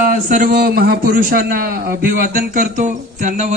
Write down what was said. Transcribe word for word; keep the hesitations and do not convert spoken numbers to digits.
सर्व महापुरुषांना अभिवादन करतो, त्यांना.